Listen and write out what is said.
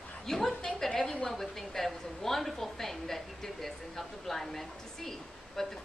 You would think that everyone would think that it was a wonderful thing that he did this and helped the blind man to see. But the